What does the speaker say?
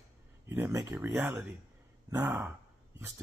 You didn't make it reality. Nah, you still.